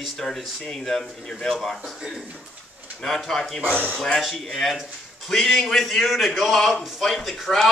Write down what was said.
Started seeing them in your mailbox. Not talking about the flashy ads pleading with you to go out and fight the crowd.